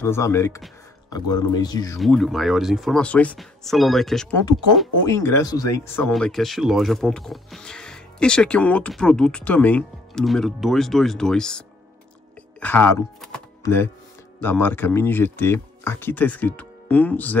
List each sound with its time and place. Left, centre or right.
0.0 s speech: centre
2.0 s speech: centre
5.0 s speech: centre
6.1 s speech: centre
12.5 s chopping: centre
13.6 s music: centre
14.4 s speech: centre